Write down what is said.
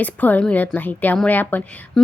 फळ मिळत नाही. त्यामुळे आपण.